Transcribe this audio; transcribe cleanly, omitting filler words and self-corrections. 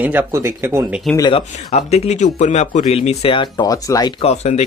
Change आपको देखने को नहीं मिलेगा। आप देख लीजिए ऊपर में आपको Realme से टॉर्च लाइट का ऑप्शन।